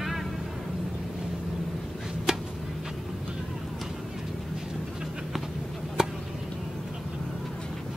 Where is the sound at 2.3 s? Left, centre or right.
Centre.